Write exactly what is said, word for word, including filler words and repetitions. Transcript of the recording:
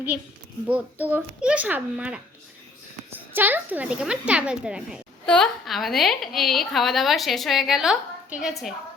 কি বোতল, এগুলো সব মারা। চলো তোমাদেরকে আমার ট্যাবেলটা দেখাই। তো আমাদের এই খাওয়া দাওয়া শেষ হয়ে গেল, ঠিক আছে।